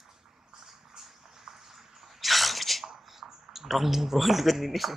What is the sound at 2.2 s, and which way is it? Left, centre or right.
Sneeze, centre.